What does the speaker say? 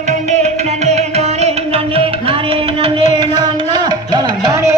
நன்னே நன்னே நானே நன்னே நானே நன்னே நானா தானே.